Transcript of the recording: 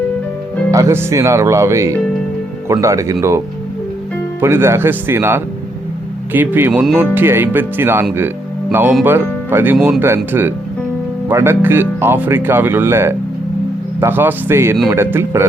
அகஸ்தீனார் விழாவை கொண்டாடுகின்றோம். புனித அகஸ்தீனார் கிபி 354 நவம்பர் 13 அன்று வடக்கு ஆப்பிரிக்காவில் உள்ள தகாஸ்தே என்னும் இடத்தில் பிறந்தார்.